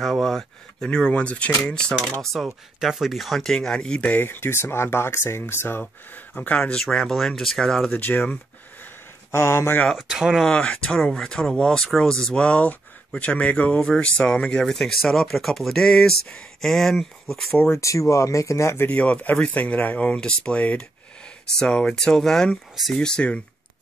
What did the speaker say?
How the newer ones have changed. So I'm also definitely be hunting on eBay, do some unboxing. So I'm kind of just rambling, just got out of the gym. I got a ton of wall scrolls as well, which I may go over. So I'm gonna get everything set up in a couple of days and look forward to making that video of everything that I own displayed. So until then, see you soon.